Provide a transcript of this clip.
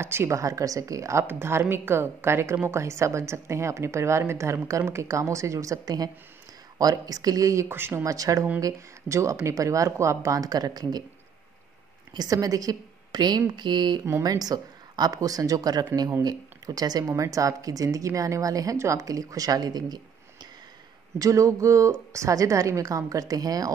अच्छी बहार कर सके। आप धार्मिक कार्यक्रमों का हिस्सा बन सकते हैं, अपने परिवार में धर्म कर्म के कामों से जुड़ सकते हैं और इसके लिए ये खुशनुमा क्षण होंगे जो अपने परिवार को आप बांध कर रखेंगे। इस समय देखिए प्रेम के मोमेंट्स आपको संजो कर रखने होंगे। कुछ ऐसे मोमेंट्स आपकी ज़िंदगी में आने वाले हैं जो आपके लिए खुशहाली देंगे। जो लोग साझेदारी में काम करते हैं।